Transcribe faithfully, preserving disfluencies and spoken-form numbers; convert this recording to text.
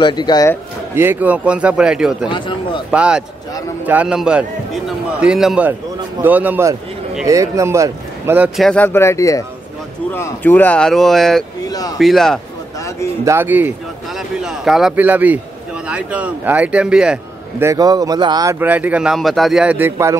Variety का है। ये कौन सा वैरायटी होता है? पाँच नंबर, पाँच, चार नंबर, चार नंबर, तीन नंबर, तीन नंबर, दो नंबर, एक नंबर, मतलब छः सात वैरायटी है। चूरा, चूरा और वो है पीला, पीला, दागी, दागी, काला पीला, काला पीला भी, आइटम आइटम भी है। देखो मतलब आठ वैरायटी का नाम बता दिया है, देख पा रहा हूँ।